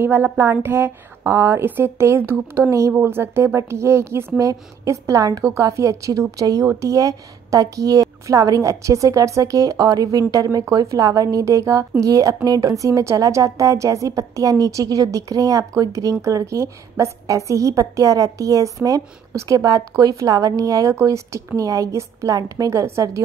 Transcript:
वाला प्लांट है और इसे तेज़ धूप तो नहीं बोल सकते, बट ये है कि इसमें इस प्लांट को काफ़ी अच्छी धूप चाहिए होती है ताकि ये फ्लावरिंग अच्छे से कर सके और विंटर में कोई फ्लावर नहीं देगा। ये अपने डोंसी में चला जाता है। जैसी पत्तियां नीचे की जो दिख रही हैं आपको ग्रीन कलर की, बस ऐसी ही पत्तियां रहती है इसमें। उसके बाद कोई फ्लावर नहीं आएगा, कोई स्टिक नहीं आएगी इस प्लांट में सर्दियों।